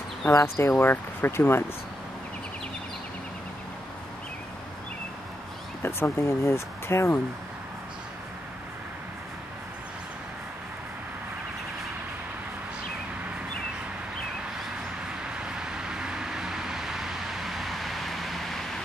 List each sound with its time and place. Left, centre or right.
0.3 s speech: left
5.8 s speech: left
15.3 s vehicle: centre